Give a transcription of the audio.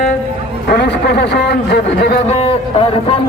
Police প্রশাসন যেভাবে reform.